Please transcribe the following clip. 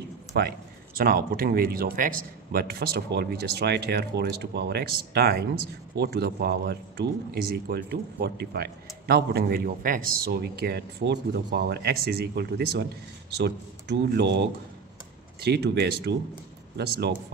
5. So now putting values of x, but first of all we just write here 4 raised to power x times 4 to the power 2 is equal to 45. Now putting value of x, so we get 4 to the power x is equal to this one. So 2 log 3 to base 2 plus log